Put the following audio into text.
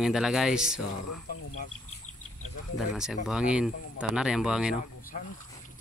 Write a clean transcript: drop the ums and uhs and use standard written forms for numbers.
Dala guys. So dala na siya buhangin. Ito na rin ang buhangin, oh.